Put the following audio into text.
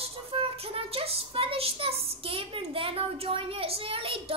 Christopher, can I just finish this game and then I'll join you? It's nearly done.